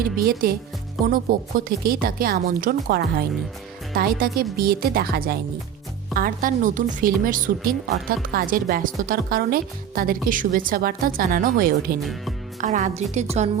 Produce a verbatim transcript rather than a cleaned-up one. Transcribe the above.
বিয়েতে কোনো পক্ষ থেকেই তাকে আমন্ত্রণ করা হয়নি, তাই তাকে বিয়েতে দেখা যায়নি। আর তার নতুন ফিল্মের শুটিং অর্থাৎ কাজের ব্যস্ততার কারণে তাদেরকে শুভেচ্ছা বার্তা জানানো হয়ে ওঠেনি। আর আদৃতের জন্ম।